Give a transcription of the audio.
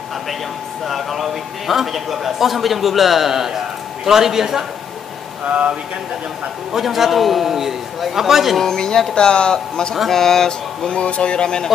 Sampai jam kalau weekday sampai jam 12. Oh, sampai jam 12. Iya. Kalau hari biasa? Weekend jam 1. Oh, jam 1. Iya. Apa aja nih? Mie-nya kita masak bumbu shoyu ramen.